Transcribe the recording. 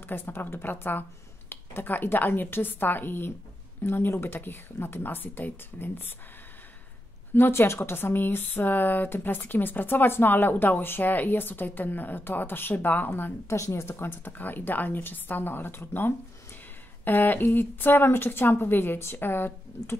Jest naprawdę praca taka idealnie czysta i no nie lubię takich na tym acetate, więc no ciężko czasami z tym plastikiem jest pracować, no ale udało się. Jest tutaj ta szyba, ona też nie jest do końca taka idealnie czysta, no ale trudno. I co ja Wam jeszcze chciałam powiedzieć?